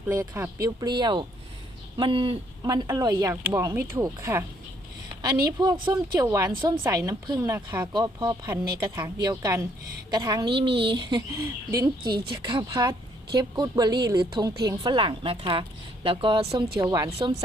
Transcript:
เลยค่ะ เปรี้ยวๆ มันอร่อยอยากบอกไม่ถูกค่ะ อันนี้พวกส้มเขียวหวานส้มสายน้ำผึ้งนะคะ ก็พ่อพันธุ์ในกระถางเดียวกัน กระถางนี้มี ลิ้นจี่จักรพรรดิเคปกูดเบอร์รี่หรือทงเทงฝรั่งนะคะ แล้วก็ส้มเขียวหวานส้ม